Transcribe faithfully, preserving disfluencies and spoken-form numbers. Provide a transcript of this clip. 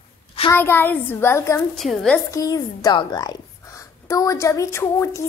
Hi guys, welcome to Whiskey's Dog Life. तो जब ये छोटी।